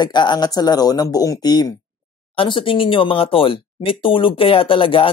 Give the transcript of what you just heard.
Nag-aangat sa laro ng buong team. Ano sa tingin nyo, mga tol? May tulog kaya talaga ang